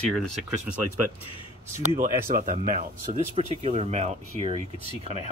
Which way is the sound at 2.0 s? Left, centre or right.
Right.